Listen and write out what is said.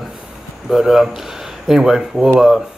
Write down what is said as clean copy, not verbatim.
But anyway, we'll